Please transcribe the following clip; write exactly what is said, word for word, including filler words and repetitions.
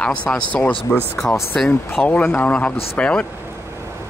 Outside source bus called Saint Poland. I don't know how to spell it.